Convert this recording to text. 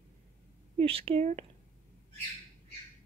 You're scared?